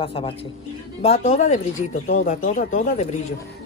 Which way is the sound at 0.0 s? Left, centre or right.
Left.